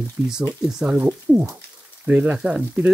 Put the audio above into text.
El piso es algo relajante.